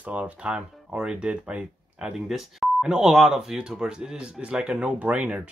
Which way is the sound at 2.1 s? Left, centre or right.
Centre.